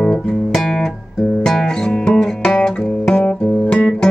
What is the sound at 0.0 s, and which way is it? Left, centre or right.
Music, centre.